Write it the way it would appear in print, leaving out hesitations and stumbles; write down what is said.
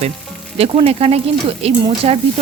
দেখুন এখানে কিন্তু এই মোচার ভিতর।